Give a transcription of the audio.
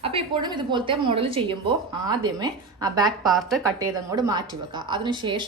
അപ്പോൾ എപ്പോഴും ഇതുപോലത്തെ മോഡൽ ചെയ്യുമ്പോൾ ആദ്യമേ ആ back part cut ചെയ്ത് അങ്ങോട്ട് മാറ്റി വെക്കുക. അതിനുശേഷം.